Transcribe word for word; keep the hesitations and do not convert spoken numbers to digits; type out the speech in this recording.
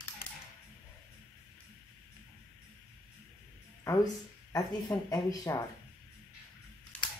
Aus, I defend every shot.